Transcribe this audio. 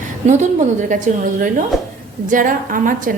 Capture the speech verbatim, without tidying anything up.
নতুন বন্ধুদের কাছে অনুরোধ রইল, যারা আমার চ্যানেল।